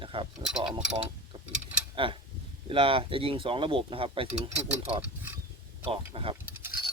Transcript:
นะครับ แล้วก็เอามาคล้องกับอีกอ่ะเวลาจะยิง 2 ระบบนะครับ ไปถึงให้คุณถอด ออกนะครับ